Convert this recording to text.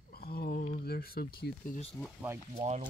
Oh, they're so cute. They just look like waddle.